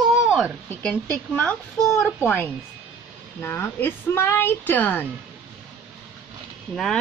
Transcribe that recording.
4. He can tick mark 4 points. Now it's my turn. Now